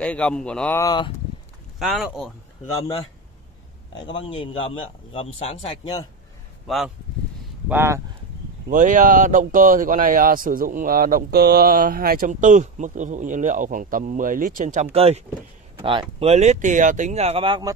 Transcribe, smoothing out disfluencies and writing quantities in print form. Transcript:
Cái gầm của nó khá là ổn, gầm đây. Đấy, các bác nhìn gầm ấy, gầm sáng sạch nhá. Vâng. Và với động cơ thì con này sử dụng động cơ 2.4, mức tiêu thụ nhiên liệu khoảng tầm 10 lít trên trăm cây. Đấy, 10 lít thì tính ra các bác mất.